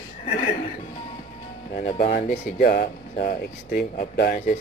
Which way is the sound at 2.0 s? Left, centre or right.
Left.